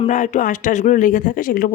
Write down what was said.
আমরা একটু আঁশ টাশগুলো লেগে থাকে সেগুলো।